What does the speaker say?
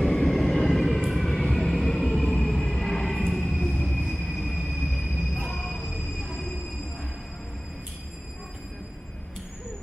(no speech)